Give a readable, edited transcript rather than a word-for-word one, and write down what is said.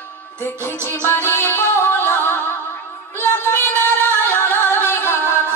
ଦେଖିଛି ମାରି ବୋଲ ଲକ୍ଷ୍ମୀ ନାରାୟଣ।